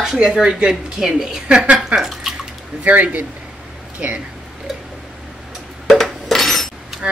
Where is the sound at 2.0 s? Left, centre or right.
Centre.